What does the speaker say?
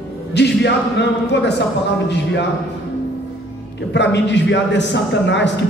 Desviado não, eu não gosto dessa palavra desviado, porque para mim desviado é Satanás que